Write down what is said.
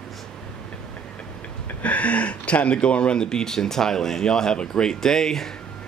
Time to go and run the beach in Thailand. You all have a great day.